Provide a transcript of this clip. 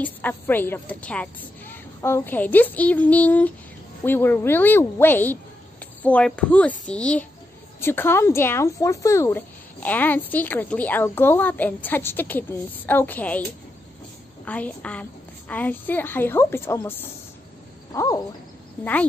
Afraid of the cats. Okay, this evening we will really wait for Pussy to come down for food. And secretly I'll go up and touch the kittens. Okay. I hope it's almost, oh, nice.